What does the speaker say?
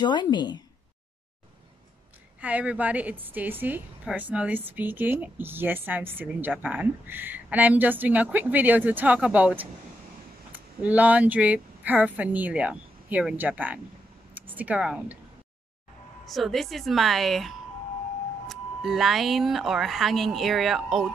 Join me. Hi everybody, it's Stacey, personally speaking. Yes, I'm still in Japan. And I'm just doing a quick video to talk about laundry paraphernalia here in Japan. Stick around. So this is my line or hanging area.